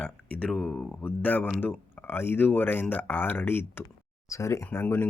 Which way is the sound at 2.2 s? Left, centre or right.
Left.